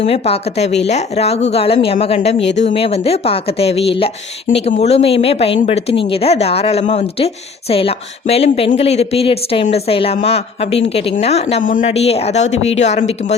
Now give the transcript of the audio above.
பார்க்க தேவையில்லை. ராகு காலம் யமகண்டம் எதுவுமே வந்து பார்க்க தேவையில்லை. இன்றைக்கி முழுமையுமே பயன்படுத்தி நீங்கள் இதை தாராளமாக வந்துட்டு செய்யலாம். மேலும் பெண்களை இதை பீரியட்ஸ் டைமில் செய்யலாமா அப்படின்னு கேட்டிங்கன்னா, நான் முன்னாடியே அதாவது வீடியோ ஆரம்பிக்கும் போது.